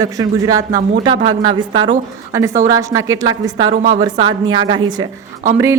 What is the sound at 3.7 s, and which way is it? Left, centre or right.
Speech, right.